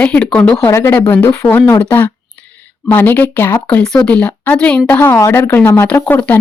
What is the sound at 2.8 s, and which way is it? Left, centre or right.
Speech, left.